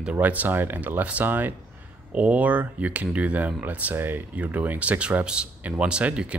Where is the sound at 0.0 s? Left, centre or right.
Right.